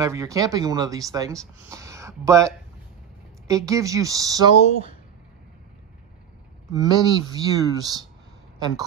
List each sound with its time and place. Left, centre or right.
0.0 s speech: centre
6.7 s speech: centre